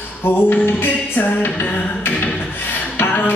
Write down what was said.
Hold it tight now.